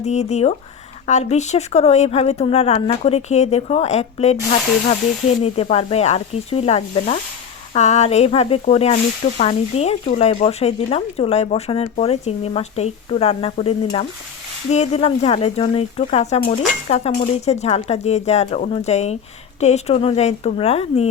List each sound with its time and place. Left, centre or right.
0.0 s speech: left
5.4 s speech: left